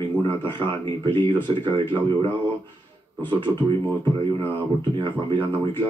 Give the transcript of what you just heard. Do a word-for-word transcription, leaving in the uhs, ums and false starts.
Ninguna tajada ni peligro cerca de Claudio Bravo. Nosotros tuvimos por ahí una oportunidad de Juan Miranda muy clara.